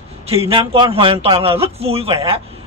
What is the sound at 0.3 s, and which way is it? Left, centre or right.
A man's voice, right.